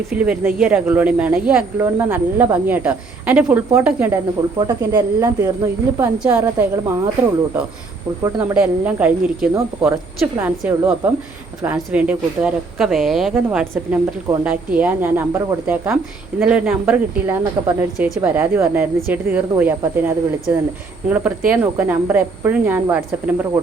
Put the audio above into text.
ലീഫിൽ വരുന്ന ഈ ഒരു അഗ്ലോണിമയാണ്. ഈ അഗ്ലോണിമ നല്ല ഭംഗിയാട്ടോ. അതിന്റെ ഫുൾ പോട്ടൊക്കെ ഉണ്ടായിരുന്നു. ഫുൾ പോട്ടൊക്കെ എന്റെ എല്ലാം തീർന്നു. ഇതിലിപ്പോൾ 5-6 തൈകൾ മാത്രമേ ഉള്ളൂ കേട്ടോ. ഫുൾ പോട്ട് നമ്മുടെ എല്ലാം കഴിഞ്ഞിരിക്കുന്നു. ഇപ്പോൾ കുറച്ച് പ്ലാന്റ്സേ ഉള്ളൂ. അപ്പം പ്ലാന്റ്സ് വേണ്ടിയ കൂട്ടുകാരൊക്കെ വേഗം വാട്സപ്പ് നമ്പറിൽ കോൺടാക്റ്റ് ചെയ്യുക. ഞാൻ നമ്പർ കൊടുത്തേക്കാം. ഇന്നലെ ഒരു നമ്പർ കിട്ടിയില്ല എന്നൊക്കെ പറഞ്ഞൊരു ചേച്ചി പരാതി പറഞ്ഞായിരുന്നു. ചെടി തീർന്നു പോയി, അപ്പത്തേന് അത് വിളിച്ചതുണ്ട്. നിങ്ങൾ പ്രത്യേകം നോക്കുക, നമ്പർ എപ്പോഴും ഞാൻ വാട്സപ്പ് നമ്പർ.